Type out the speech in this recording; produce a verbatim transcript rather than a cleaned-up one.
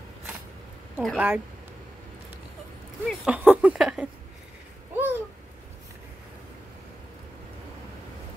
Oh God. Come here. Oh God. Woo.